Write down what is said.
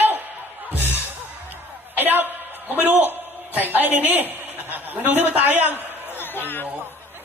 ไอ้ดำมึงไปดู ไอ้นี่มึงดูที่มันตายยัง ไอ้โย